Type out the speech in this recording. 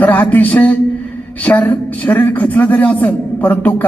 तर अतिशय शरीर खचलं जरी असेल परंतु.